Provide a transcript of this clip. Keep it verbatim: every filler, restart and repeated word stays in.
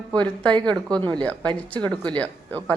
പൊരുത്തായി കിടക്കുകയൊന്നുമില്ല, പനിച്ച് കിടക്കില്ല. പല.